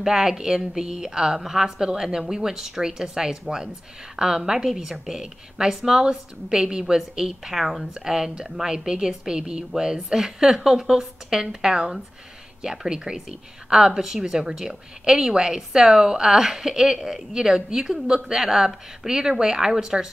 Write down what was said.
Bag in the hospital, and then we went straight to size ones. My babies are big. My smallest baby was 8 pounds, and my biggest baby was almost 10 pounds. Yeah, pretty crazy. But she was overdue. Anyway, so you can look that up. But either way, I would start